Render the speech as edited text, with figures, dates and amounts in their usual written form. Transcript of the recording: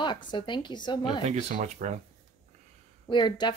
So thank you so much. Yeah, thank you so much, Brad. We are definitely.